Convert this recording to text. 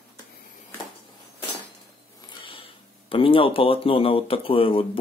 Поменял полотно на вот такое вот.